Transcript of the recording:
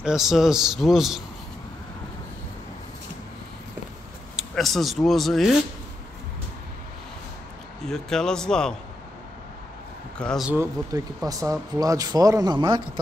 Essas duas aí e aquelas lá, ó. No caso, eu vou ter que passar pro lado de fora na máquina, tá?